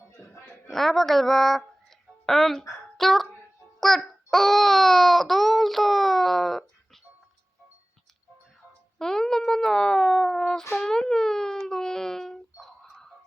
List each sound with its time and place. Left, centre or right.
0.1 s a sound: left
0.7 s a child's voice: centre
9.0 s speech: centre